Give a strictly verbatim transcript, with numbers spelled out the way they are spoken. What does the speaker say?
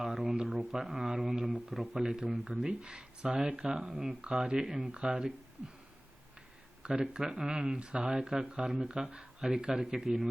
ఆరు వందల రూపాయలు ఆరు వందల ముప్పై రూపాయలు అయితే ఉంటుంది. సహాయక కార్య కార్య కార్యక్ర సహాయక కార్మిక అధికారికి అయితే ఎనిమిది.